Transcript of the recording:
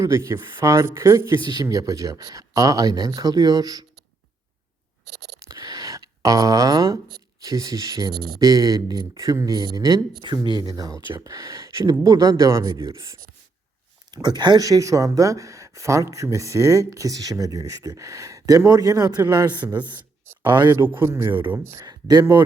Şuradaki farkı kesişim yapacağım. A aynen kalıyor. A kesişim B'nin tümleyeninin tümleyenini alacağım. Şimdi buradan devam ediyoruz. Bak, her şey şu anda fark kümesi kesişime dönüştü. De Morgan'ı hatırlarsınız. A'ya dokunmuyorum. De